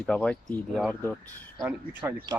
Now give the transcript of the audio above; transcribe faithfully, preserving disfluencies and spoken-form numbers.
Gigabyte D D R dört. Yani üç aylık daha.